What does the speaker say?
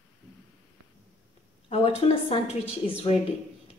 Our tuna sandwich is ready.